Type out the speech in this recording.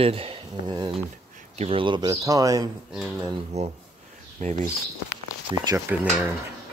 And give her a little bit of time, and then we'll maybe reach up in there and